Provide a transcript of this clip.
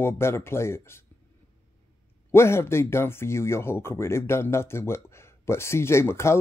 More better players. What have they done for you your whole career? They've done nothing but C.J. McCollum.